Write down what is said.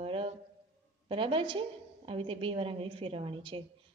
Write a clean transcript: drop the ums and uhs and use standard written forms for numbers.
બરાબર છે? આવી રીતે બે વાર આંગળી ફેરવવાની છે.